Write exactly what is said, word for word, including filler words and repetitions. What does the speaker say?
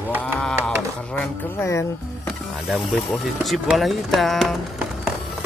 Wow, keren-keren. Ada mobil polisi Jeep warna hitam.